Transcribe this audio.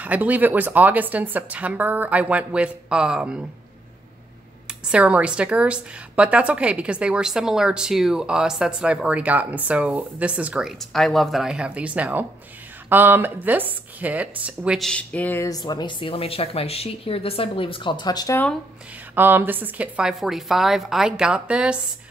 I believe it was August and September, I went with Sarah Marie stickers, but that's okay because they were similar to sets that I've already gotten. So this is great. I love that I have these now. This kit, which is, let me see, let me check my sheet here. This, I believe, is called Touchdown. This is kit 545. I got this.